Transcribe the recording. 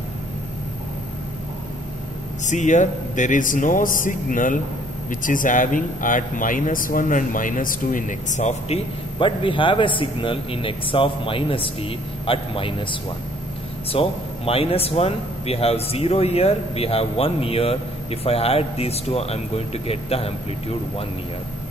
See here, there is no signal which is having at minus 1 and minus 2 in x of t, but we have a signal in x of minus t at minus 1. So minus 1, we have 0 here, we have 1 here. If I add these two, I am going to get the amplitude 1 here.